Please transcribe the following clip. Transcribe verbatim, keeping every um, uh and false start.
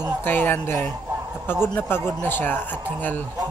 Thailander na pagod na pagod na siya at hingal.